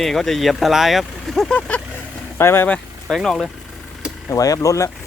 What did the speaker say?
นี่เขาจะเหยียบทลายครับ ไปไปไปไปข้างนอกเลย ไม่ไหวครับล้นแล้ว